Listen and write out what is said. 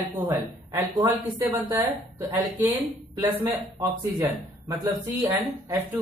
Alcohol. Alcohol किससे बनता है? तो एल्केन प्लस में ऑक्सीजन, मतलब CnH2।